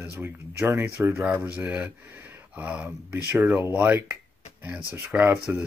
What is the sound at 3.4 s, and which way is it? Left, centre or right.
Speech, right.